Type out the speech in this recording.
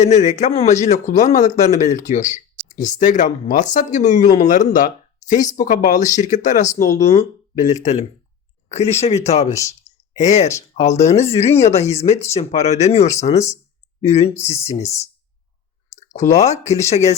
Reklam amacıyla kullanmadıklarını belirtiyor. Instagram, WhatsApp gibi uygulamaların da Facebook'a bağlı şirketler arasında olduğunu belirtelim. Klişe bir tabir. Eğer aldığınız ürün ya da hizmet için para ödemiyorsanız ürün sizsiniz. Kulağa klişe gelse